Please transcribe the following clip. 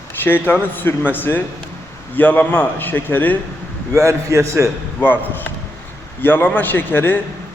Şeytanın sürmesi, yalama şekeri ve enfiyesi vardır. Yalama şekeri.